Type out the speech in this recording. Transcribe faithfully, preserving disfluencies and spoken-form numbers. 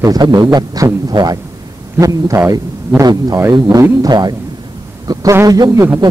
Thì phải mượn qua thần thoại, linh thoại, huyền thoại, huyễn thoại, coi giống như không có.